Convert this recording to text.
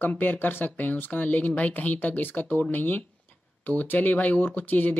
Compare कर सकते हैं उसका, लेकिन भाई कहीं तक इसका तोड़ नहीं है। तो चलिए भाई और कुछ चीज़ें।